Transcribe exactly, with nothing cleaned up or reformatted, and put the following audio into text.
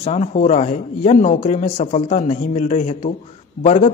नुकसान हो रहा है या नौकरी में सफलता नहीं मिल रही है तो बरगद।